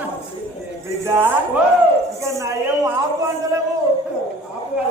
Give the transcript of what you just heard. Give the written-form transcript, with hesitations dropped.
బిడ్డ, ఇంకా నయం ఆపు అంటలేవు. ఆపు.